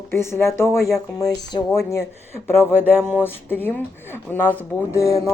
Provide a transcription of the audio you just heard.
Після того, як ми сьогодні проведемо стрім, в нас буде.